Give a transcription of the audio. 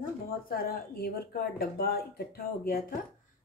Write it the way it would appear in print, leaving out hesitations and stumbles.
ना बहुत सारा घेवर का डब्बा इकट्ठा हो गया था।